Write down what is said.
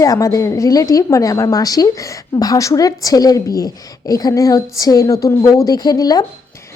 আমাদের রিলেটিভ মানে আমার মাসির ভাসুরের ছেলের বিয়ে। এখানে হচ্ছে নতুন বউ দেখে নিলাম।